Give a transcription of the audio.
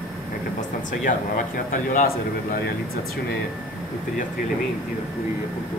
È anche abbastanza chiaro, una macchina a taglio laser per la realizzazione di tutti gli altri elementi, per cui appunto.